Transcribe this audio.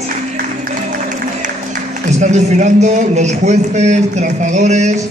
Están desfilando los jueces, trazadores.